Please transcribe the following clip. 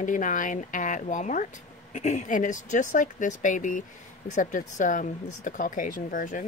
$99 at Walmart. And it's just like this baby, except it's this is the Caucasian version.